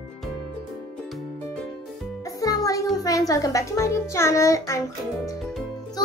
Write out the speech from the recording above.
Assalamu alaikum friends, welcome back to my YouTube channel. I'm Khulood. So